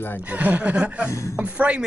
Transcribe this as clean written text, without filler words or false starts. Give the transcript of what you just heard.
Language. I'm framing.